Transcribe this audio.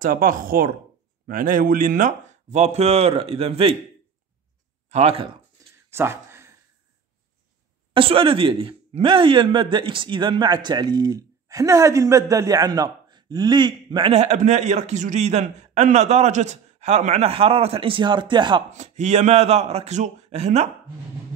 تبخر، معناه يولي لنا vapeur، إذا V هكذا صح. السؤال ديالي: ما هي المادة X إذا مع التعليل؟ حنا هذه المادة اللي عندنا اللي معناها أبنائي ركزوا جيدا أن درجة معناها حرارة الانصهار تاعها هي ماذا؟ ركزوا هنا.